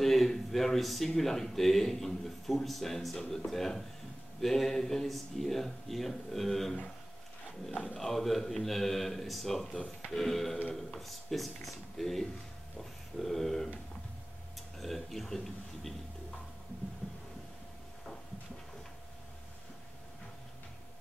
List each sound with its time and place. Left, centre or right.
0.0 s speech: centre
7.7 s speech: centre
8.0 s speech: centre
12.7 s a sound: centre
14.8 s speech: centre